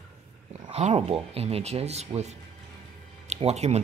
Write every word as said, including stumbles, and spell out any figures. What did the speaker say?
horrible images with what human